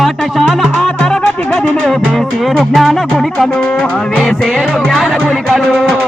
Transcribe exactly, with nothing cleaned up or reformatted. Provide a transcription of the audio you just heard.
పాఠశాల ఆ తరగతి గదిలో వేసేరు జ్ఞాన గుళికలు. వేసేరు జ్ఞాన గుళికలు.